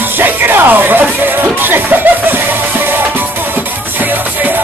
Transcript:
Shake it up!